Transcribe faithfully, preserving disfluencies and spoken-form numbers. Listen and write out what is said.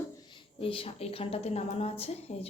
এই এখানটাতে নামানো আছে, এই।